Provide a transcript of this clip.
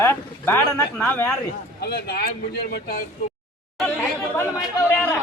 ಬ್ಯಾಡ ಅನ್ನಕ್ ನಾವ್ ಯಾರ್ರಿ? ಅಲ್ಲ, ನಾಳೆ ಮುಂಜಾನೆ ಮಟ್ಟ. ಬಂದ್ ಮಾಡಿದವ್ರು ಯಾರ?